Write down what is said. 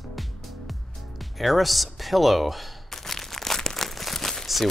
Aeris Pillow. Let's see